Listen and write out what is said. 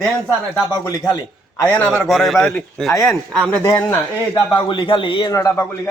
দেন sir, ডাব্বাগুলি খালি। আয়েন আমার ঘরে বাইরে আয়েন, আপনি দেন না, এই ডাব্বাগুলি খালি, এই না ডাব্বাগুলি।